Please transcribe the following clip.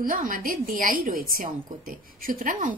আমাদের দেয়াই রয়েছে অঙ্কতে, সুতরাং।